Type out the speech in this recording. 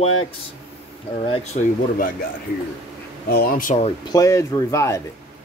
Wax, or actually, what have I got here? Oh, I'm sorry, Pledge Revivit.